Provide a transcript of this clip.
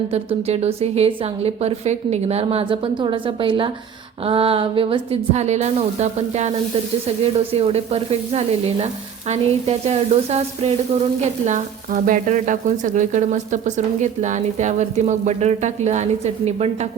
नंतर तुमचे डोसे हे चांगले परफेक्ट निघणार. माझा पण थोडासा पहिला व्यवस्थित झालेला नव्हता, पण त्यानंतरचे सगळे डोसे एवढे परफेक्ट झालेले ना. आणि त्याच्या डोसा स्प्रेड करून घेतला, बॅटर टाकून सगळीकडे मस्त पसरून घेतला आणि त्यावरती मग बटर टाकलं आणि चटणी पण टाकून.